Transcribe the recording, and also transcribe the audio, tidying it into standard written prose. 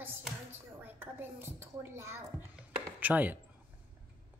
Wake up and it's too loud. Try it.